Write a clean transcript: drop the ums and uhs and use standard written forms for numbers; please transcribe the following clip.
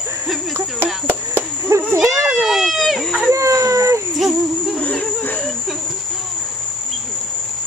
Mr. Rat. Yay! Yay!